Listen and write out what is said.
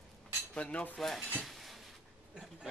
But no flash.